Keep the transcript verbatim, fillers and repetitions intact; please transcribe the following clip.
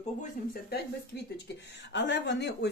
По вісімдесят п'ять без квіточки. Але вони ось.